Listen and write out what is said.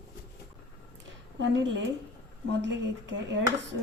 ನಾನಿಲ್ಲಿ ಮೊದಲಿಗೆ ಇದಕ್ಕೆ 2.